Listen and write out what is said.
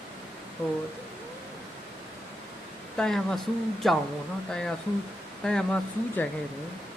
ဟိုတိုင်ရမှာစူးကြောင်ပေါ့နော်တိုင်ရမှာစူးကြံခဲ့တယ်။